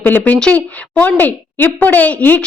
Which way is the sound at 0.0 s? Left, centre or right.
Left.